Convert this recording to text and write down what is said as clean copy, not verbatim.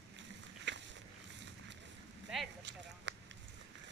Bello però.